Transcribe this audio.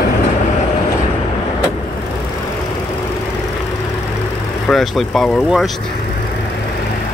Freshly power washed.